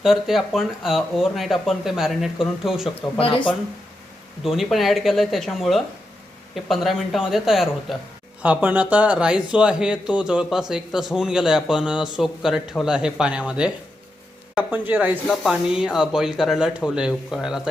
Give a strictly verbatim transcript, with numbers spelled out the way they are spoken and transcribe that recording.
तर ते आपण ओव्हरनाईट आपण ते मॅरिनेट करून ठेवू शकतो, पण बरेच- आपण दोन्ही पण ॲड केलं आहे, त्याच्यामुळं हे पंधरा मिनिटामध्ये तयार होतं. हा पण आता राईस जो आहे तो जवळपास एक तास होऊन गेला आहे, आपण सोक करत ठेवला आहे पाण्यामध्ये. आपण जे राईसला पाणी बॉईल करायला ठेवलं आहे उकळायला, तर.